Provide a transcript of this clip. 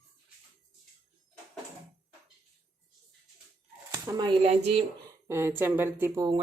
ആ മൈലാഞ്ചിയും ചെമ്പരത്തി പൂവും.